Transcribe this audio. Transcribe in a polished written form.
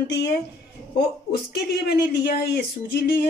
बनती है। और उसके लिए मैंने लिया है ये सूजी ली है।